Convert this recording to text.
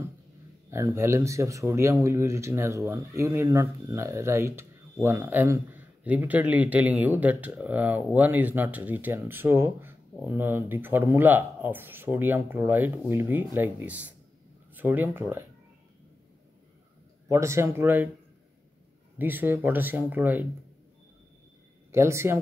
And valency of sodium will be written as 1. You need not write 1. I am repeatedly telling you that 1 is not written. So the formula of sodium chloride will be like this: sodium chloride, potassium chloride, this way potassium chloride, calcium.